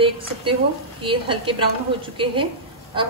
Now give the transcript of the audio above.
देख सकते हो कि ये हल्के ब्राउन हो चुके हैं। अब।